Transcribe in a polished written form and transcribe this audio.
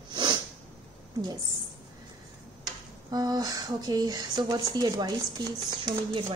Yes. Okay, so what's the advice? Please show me the advice.